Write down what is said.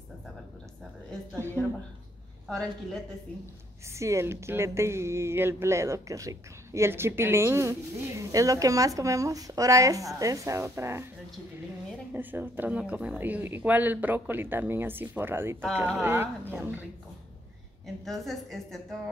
Esta verdura, esta hierba. Ahora el quilete, sí. Sí, el quilete y el bledo, qué rico. Y el chipilín. Es lo que más comemos. Ahora es esa otra. El chipilín, miren. Ese otro no comemos. Igual el brócoli también así forradito, qué rico. Bien rico. Entonces, todo.